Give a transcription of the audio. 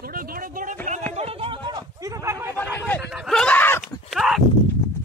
दौड़ो दौड़ो दौड़ो।